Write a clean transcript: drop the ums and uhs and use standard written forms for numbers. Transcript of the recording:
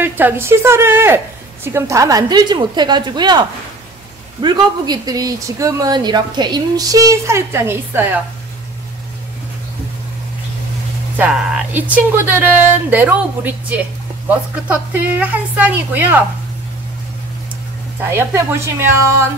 저기 시설을 지금 다 만들지 못해가지고요. 물거북이들이 지금은 이렇게 임시 사육장에 있어요. 자, 이 친구들은 narrow bridge musk turtle 한 쌍이고요. 자, 옆에 보시면